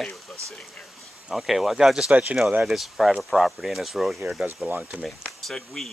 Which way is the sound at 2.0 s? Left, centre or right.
Right.